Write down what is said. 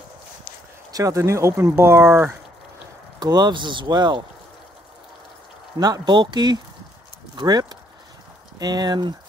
Check out the new OPNBar gloves as well. Not bulky, grip, and